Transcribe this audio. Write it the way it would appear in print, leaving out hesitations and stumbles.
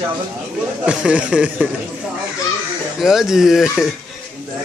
ہاں جی۔